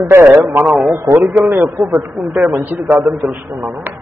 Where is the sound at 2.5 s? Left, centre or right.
Right.